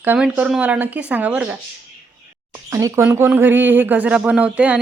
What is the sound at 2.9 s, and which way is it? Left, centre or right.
A woman's voice, right.